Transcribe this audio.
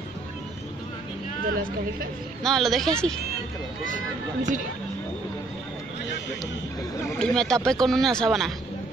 ¿De las cobijas? No, lo dejé así. ¿En serio? Y me tapé con una sábana.